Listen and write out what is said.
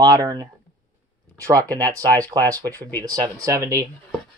Modern truck in that size class, which would be the 770.